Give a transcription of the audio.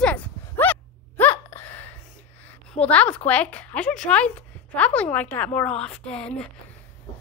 Well, that was quick. I should try traveling like that more often.